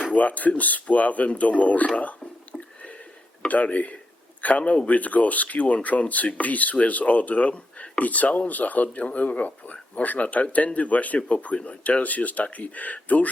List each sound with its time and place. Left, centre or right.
0.0 s speech: left
2.0 s a sound: left
3.4 s a man's voice: left